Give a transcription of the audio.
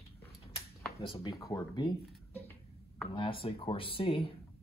This will be core B. And lastly, core C.